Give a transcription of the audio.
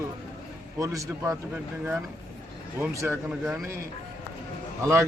Police డిపార్ట్మెంట్ని కానీ హోంశాఖను కానీ అలాగే.